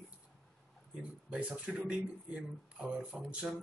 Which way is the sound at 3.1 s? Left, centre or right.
Centre.